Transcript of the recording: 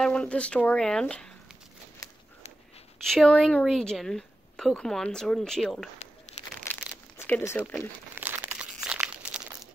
I went to the store and Chilling Region, Pokemon Sword and Shield. Let's get this open.